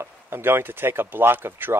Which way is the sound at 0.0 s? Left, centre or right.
Right.